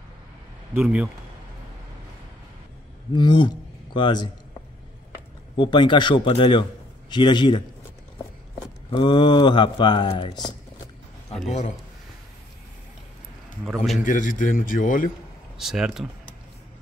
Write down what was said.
Dormiu. Quase. Opa, encaixou, Padalhão. Gira, gira. Ô, rapaz. Agora, ó. Agora a mangueira de dreno de óleo. Certo.